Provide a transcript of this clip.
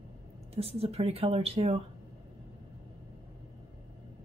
This is a pretty color too.